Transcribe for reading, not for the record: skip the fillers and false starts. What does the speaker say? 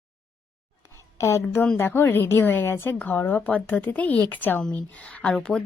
একদম দেখো রেডি হয়ে গেছে ঘরোয়া পদ্ধতিতে এগ চাউমিন। আর উপর।